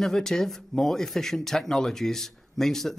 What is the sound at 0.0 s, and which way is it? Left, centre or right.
Speech, centre.